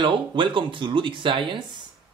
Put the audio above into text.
Hello, welcome to Ludic Science.